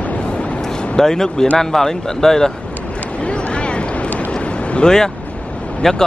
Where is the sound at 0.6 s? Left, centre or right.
Centre.